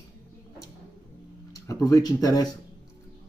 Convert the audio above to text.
Aproveite, interessa.